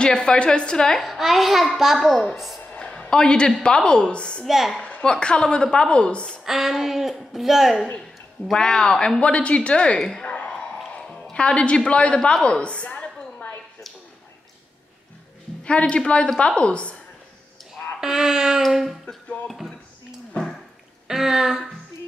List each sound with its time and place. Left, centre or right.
0.0 s a woman's voice: centre
1.0 s a woman's voice: centre
2.6 s a woman's voice: left
4.5 s speech: centre
4.7 s a sound: left
5.0 s a woman's voice: centre
6.4 s speech: centre
8.5 s a woman's voice: centre
10.2 s a sound: left
11.3 s a woman's voice: left
12.4 s a sound: left
15.6 s a woman's voice: left
18.0 s speech: centre
21.1 s speech: centre